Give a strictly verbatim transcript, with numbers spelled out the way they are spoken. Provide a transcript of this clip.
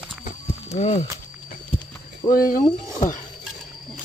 Ừ. Ôi đúng rồi.